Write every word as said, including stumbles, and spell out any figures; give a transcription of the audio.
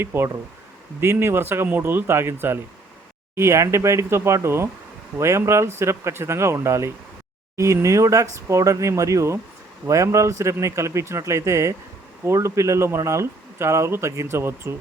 Powder. దీన్ని వరుసగా మూడు రోజులు తాగించాలి. ఈ యాంటీబయాటిక్తో పాటు వయమ్రాల్ సిరప్ ఖచ్చితంగా ఉండాలి. ఈ నియోడాక్స్ పౌడర్ని మరియు వయమ్రాల్ సిరప్ని కలిపి ఇచ్చినట్లయితే కోల్డ్ పిల్లల్లో మరణాలు చాలా వరకు తగ్గించవచ్చు.